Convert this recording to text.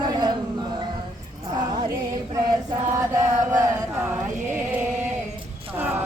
ತಾರೆ ಪ್ರಸಾದವ ತಾಯೇ.